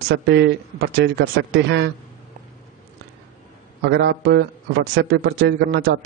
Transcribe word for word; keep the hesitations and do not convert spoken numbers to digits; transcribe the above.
WhatsApp पे purchase कर सकते हैं। अगर आप व्हाट्सएप पे परचेज करना चाहते।